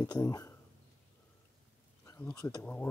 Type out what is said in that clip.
Anything. It looks like they were.